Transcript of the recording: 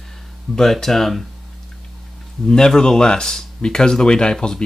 But nevertheless, because of the way dipoles